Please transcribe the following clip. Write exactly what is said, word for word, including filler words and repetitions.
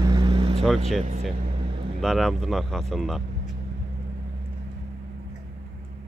Çöl keçisi. Dərəmizin arxasında.